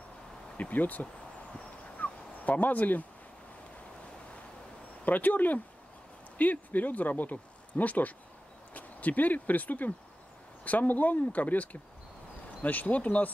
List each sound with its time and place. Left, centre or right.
0.6 s speech: left
2.0 s a sound: left
2.4 s speech: left
5.0 s speech: left